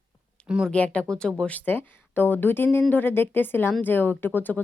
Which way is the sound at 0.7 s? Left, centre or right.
Centre.